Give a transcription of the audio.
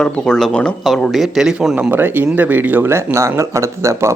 தொடர்பு கொள்ள வேணும். அவர்களுடைய டெலிஃபோன் நம்பரை இந்த வீடியோவில் நாங்கள் அடுத்ததாக பார்ப்போம்.